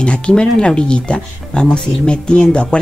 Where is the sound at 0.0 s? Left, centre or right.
Left.